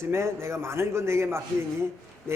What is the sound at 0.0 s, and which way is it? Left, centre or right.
A man's voice, right.